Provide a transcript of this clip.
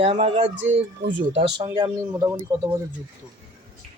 শ্যামাগাছ যে পুজো, তার সঙ্গে আপনি মোটামুটি কত বছর যুক্ত?